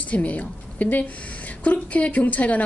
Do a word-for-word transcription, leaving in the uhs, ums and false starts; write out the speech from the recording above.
시스템이에요. 근데 그렇게 경찰가.